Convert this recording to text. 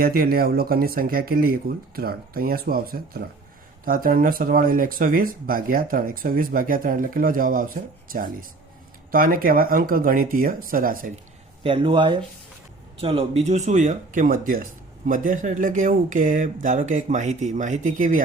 એટલે અવલોકનની સંખ્યા કેટલી? કુલ ત્રણ. તો અહીંયા શું આવશે? ત્રણ. તો આ ત્રણનો સરવાળો એટલે 120 ભાગ્યા 3. 120 ભાગ્યા 3 એટલે કેટલો જવાબ આવશે? 40. તો આને કહેવાય અંકગણિતીય સરાસરી. પહેલું આ. ચલો, બીજું શું છે કે મધ્યસ્થ. મધ્યસ્થ એટલે કે એવું કે ધારો કે એક માહિતી કેવી?